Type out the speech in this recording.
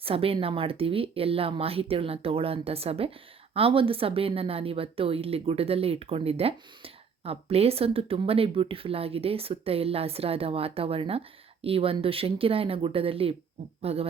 ಸಭೆಯನ್ನು ಮಾಡ್ತೀವಿ, ಎಲ್ಲ ಮಾಹಿತಿಗಳನ್ನ ತಗೊಳ್ಳೋ ಅಂಥ ಸಭೆ. ಆ ಒಂದು ಸಭೆಯನ್ನು ನಾನಿವತ್ತು ಇಲ್ಲಿ ಗುಡ್ಡದಲ್ಲೇ ಇಟ್ಕೊಂಡಿದ್ದೆ. ಆ ಪ್ಲೇಸ್ ಅಂತೂ ತುಂಬಾ ಬ್ಯೂಟಿಫುಲ್ ಆಗಿದೆ. ಸುತ್ತ ಎಲ್ಲ ಹಸಿರಾದ ವಾತಾವರಣ. ಈ ಒಂದು ಶಂಕಿರಾಯನ ಗುಡ್ಡದಲ್ಲಿ ಭಗವಂತ.